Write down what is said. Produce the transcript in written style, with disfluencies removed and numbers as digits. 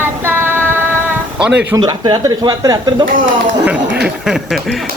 অনেক সুন্দর। হাতে হাতে সবাই হাতে হাতে দাও।